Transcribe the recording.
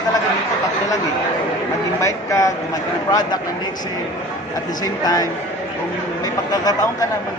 Talaga dito, tatlo lang eh. Mag-invite ka, gumamit ka ng product ng DXN. At the same time, kung may pagkakataon ka na.